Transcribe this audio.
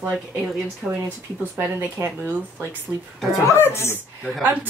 Like aliens coming into people's bed and they can't move, like sleep That's what happened to me. That happened to me.